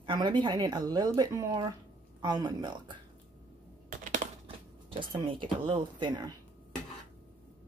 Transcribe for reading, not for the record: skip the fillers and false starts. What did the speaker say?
I'm going to be adding in a little bit more almond milk just to make it a little thinner.